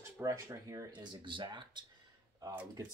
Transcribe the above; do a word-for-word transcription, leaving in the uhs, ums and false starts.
Expression right here is exact. Uh, we could